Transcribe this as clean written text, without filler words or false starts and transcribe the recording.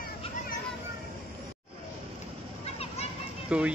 तो।